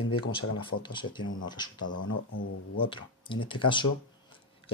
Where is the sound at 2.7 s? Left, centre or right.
Centre.